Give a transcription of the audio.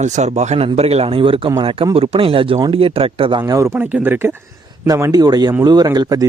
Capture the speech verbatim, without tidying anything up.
சார்பாக நண்பர்கள் அனைவருக்கும் வணக்கம். விற்பனையில் John Deere tractor தாங்க விற்பனைக்கு வந்திருக்கு. இந்த வண்டியுடைய முழு விவரங்கள் பற்றி.